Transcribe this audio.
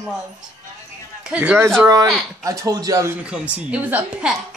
Loved. You guys are on. I told you I was going to come see you. It was a peck.